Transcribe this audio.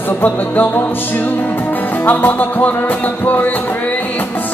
But the gum won't shoot. I'm on the corner in the pouring rain.